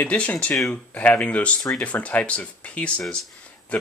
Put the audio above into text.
In addition to having those three different types of pieces, the